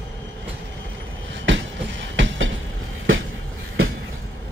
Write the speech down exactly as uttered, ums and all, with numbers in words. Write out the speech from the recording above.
(no speech)